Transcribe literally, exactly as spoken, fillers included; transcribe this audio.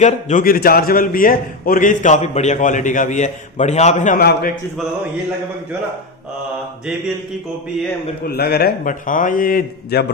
जो कि रिचार्जेबल भी है और गाइस काफी बढ़िया क्वालिटी का भी है। बट यहाँ पे ना मैं आपको एक चीज बताता हूँ, ये लगभग जो है ना J B L की कॉपी है मेरे को लग रहा है, बट हाँ ये जब।